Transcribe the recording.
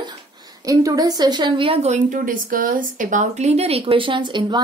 In today's session, we are going to discuss about linear equations in one